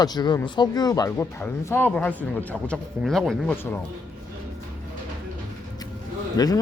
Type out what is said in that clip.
지금 석유 말고 다른 사업을 할 수 있는 걸 자꾸 자꾸 고민하고 있는 것처럼 내 생각.